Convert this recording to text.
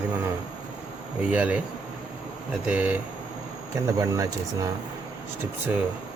మనం వెయ్యాలి. అయితే కింద పడిన చేసిన స్టెప్స్.